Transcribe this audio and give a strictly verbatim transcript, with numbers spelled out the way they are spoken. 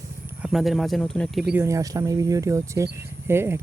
আপনাদের মাঝে নতুন একটি ভিডিও নিয়ে আসলাম। এই ভিডিওটি হচ্ছে।